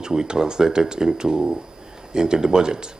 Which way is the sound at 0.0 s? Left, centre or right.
Right.